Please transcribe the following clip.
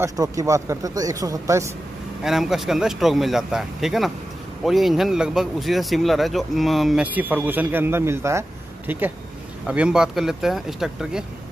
Stroke की बात करते हैं तो 127 NM का इसके अंदर स्ट्रोक मिल जाता है, ठीक है ना। और ये इंजन लगभग उसी से सिमिलर है जो मैसी फर्गूसन के अंदर मिलता है, ठीक है। अभी हम बात कर लेते हैं इस ट्रैक्टर की।